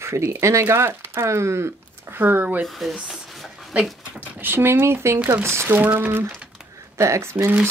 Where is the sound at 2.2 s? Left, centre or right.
Right.